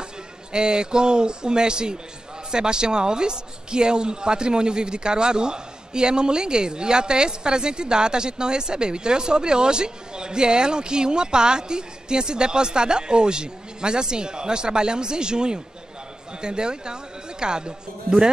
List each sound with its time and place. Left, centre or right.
0.5 s speech: right